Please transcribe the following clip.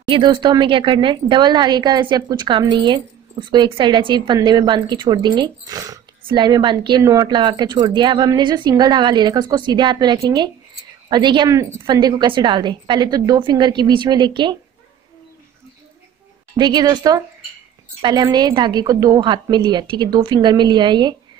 ये दोस्तों हमें क्या करना है, डबल धागे का वैसे अब कुछ काम नहीं है, उसको एक साइड ऐसे ही फंदे में बांध के छोड़ देंगे, सिलाई में बांध के नॉट लगा के छोड़ दिया। अब हमने जो सिंगल धागा ले रखा उसको सीधे हाथ में रखेंगे और देखिए हम फंदे को कैसे डाल दें। पहले तो दो फिंगर के बीच में लेके, देखिए दोस्तों पहले हमने धागे को दो हाथ में लिया, ठीक है, दो फिंगर में लिया है ये।